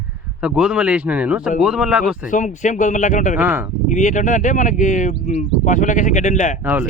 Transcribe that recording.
Sir గోధుమలు వేసిన నేను, సార్ గోధుమలు లాగా వస్తాయి. సేమ్ గోధుమ లాగా ఉంటుంది. ఇది ఏంటంటే మనకి పశువులకేసి గడ్డి. అవును.